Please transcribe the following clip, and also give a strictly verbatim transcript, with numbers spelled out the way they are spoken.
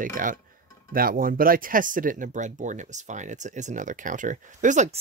Take out that one, but I tested it in a breadboard and it was fine. It's, it's another counter. There's like